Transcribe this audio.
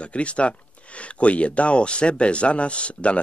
Krista, koji je dao sebe za nas da nas